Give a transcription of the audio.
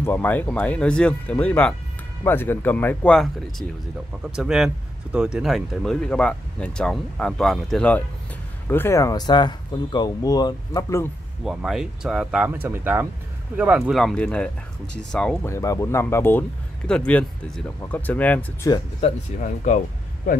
Vỏ máy của máy nói riêng thay mới các bạn. Các bạn chỉ cần cầm máy qua cái địa chỉ của didongcaocap.vn, chúng tôi tiến hành thay mới với các bạn nhanh chóng, an toàn và tiện lợi. Đối với khách hàng ở xa có nhu cầu mua nắp lưng vỏ máy cho A8 218, các bạn vui lòng liên hệ 096 123 4534, kỹ thuật viên từ di động cao cấp.vn sẽ chuyển đến tận địa chỉ hàng nhu cầu. Các bạn.